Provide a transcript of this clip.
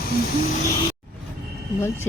বলছে।